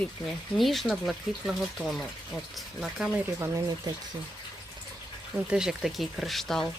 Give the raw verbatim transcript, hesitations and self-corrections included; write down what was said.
Ніжно-блакитного тону. От на камері вони не такі. Ну, теж як такий криштал.